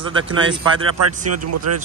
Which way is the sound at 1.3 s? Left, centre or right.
Right.